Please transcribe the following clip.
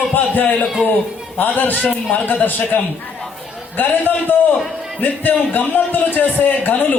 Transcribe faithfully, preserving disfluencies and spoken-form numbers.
ఉపాధ్యాయులకు ఆదర్శం, మార్గదర్శకం. గణితంతో నిత్యం గమ్మత్తులు చేసే గనులు.